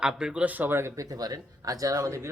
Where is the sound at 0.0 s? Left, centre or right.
Centre; by 1.0 s right.